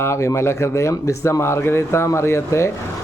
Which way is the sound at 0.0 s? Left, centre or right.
Left.